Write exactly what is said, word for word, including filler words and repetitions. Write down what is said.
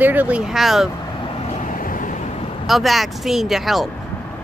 Literally have a vaccine to help.